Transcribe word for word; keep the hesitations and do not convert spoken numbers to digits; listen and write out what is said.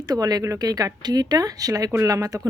তো বলে এগুলোকে, এই গাঁটটিটা সেলাই করলাম এতক্ষণ।